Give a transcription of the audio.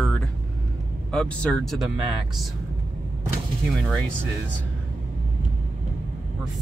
Absurd to the max the human race is. We're